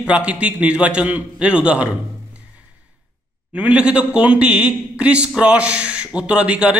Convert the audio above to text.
প্রাকৃতিক নির্বাচনের উদাহরণ। নিম্নলিখিত কোনটি ক্রিস ক্রস উত্তরাধিকারের?